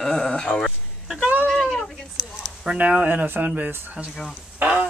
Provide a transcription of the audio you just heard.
We're now in a phone booth. How's it going?